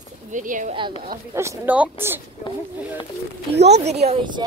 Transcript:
Video ever. It's not. Your video is.